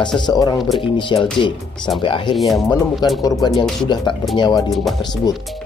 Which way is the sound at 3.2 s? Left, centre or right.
Centre.